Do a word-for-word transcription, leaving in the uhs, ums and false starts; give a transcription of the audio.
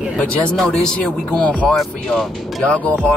But just know this year we going hard for y'all. Y'all go hard.